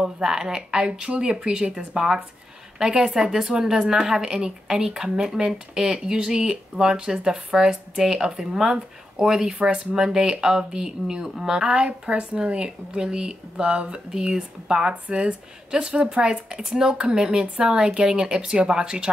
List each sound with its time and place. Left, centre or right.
0.0 s speech: centre